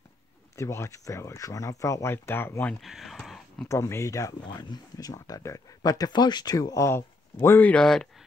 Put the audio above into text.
The Lost Village one. I felt like that one, for me, that one is not that good. But the first two are really good.